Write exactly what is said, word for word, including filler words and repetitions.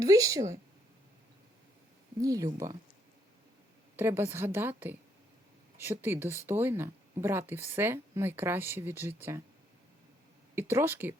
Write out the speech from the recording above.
Підвищили? Ні, Люба. Треба згадати, що ти достойна брати все найкраще від життя. І трошки.